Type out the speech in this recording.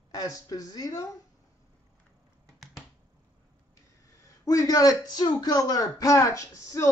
Esposito. We've got a two-color patch